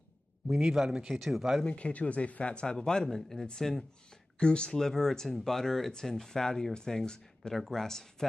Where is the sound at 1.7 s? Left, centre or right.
Left.